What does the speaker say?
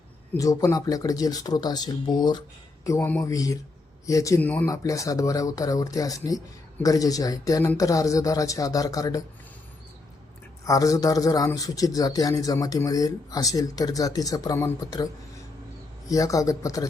जो पण आपल्याकडे जलस्रोत असेल, बोर किंवा मग विहीर, याची नोंद आपल्या सातबारा उतार्यावरती असणे गरजेचे आहे. त्यानंतर अर्जदाराचे आधार कार्ड, अर्जदार जर अनुसूचित जाती आणि जमातीमध्ये असेल तर जातीचं प्रमाणपत्र या कागदपत्राची.